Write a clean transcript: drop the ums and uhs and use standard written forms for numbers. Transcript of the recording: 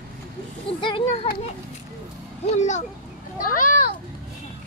Hindi na hali. Wala.